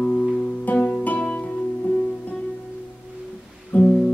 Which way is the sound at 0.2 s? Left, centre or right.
Centre.